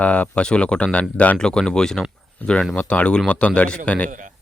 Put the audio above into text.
పశువుల కొట్టం దాంట్లో కొన్ని పోసినాం. చూడండి మొత్తం అడుగులు మొత్తం తడిసిపోయినాయి.